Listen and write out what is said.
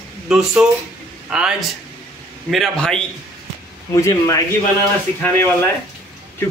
दोस्तों, आज मेरा भाई मुझे मैगी बनाना सिखाने वाला है।